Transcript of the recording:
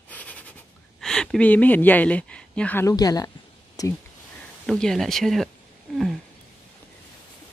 พี่บีไม่เห็นใหญ่เลย เนี่ยค่ะ ลูกใหญ่ละ จริง ลูกใหญ่ละเชื่อเถอะ